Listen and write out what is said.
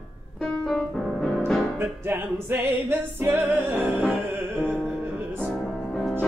Mesdames et messieurs.